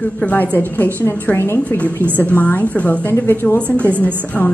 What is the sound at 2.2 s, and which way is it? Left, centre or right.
Speech, left.